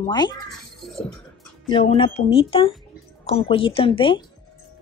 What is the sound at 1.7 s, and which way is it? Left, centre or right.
A woman's voice, centre.